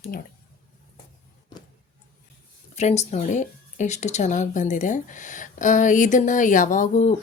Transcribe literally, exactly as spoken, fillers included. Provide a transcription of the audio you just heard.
ನೋಡಿ ಫ್ರೆಂಡ್ಸ್, ನೋಡಿ ಎಷ್ಟು ಚೆನ್ನಾಗಿ ಬಂದಿದೆ. ಇದನ್ನು ಯಾವಾಗೂ.